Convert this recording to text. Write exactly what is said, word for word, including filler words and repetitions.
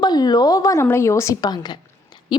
லோவாக நம்மளை யோசிப்பாங்க.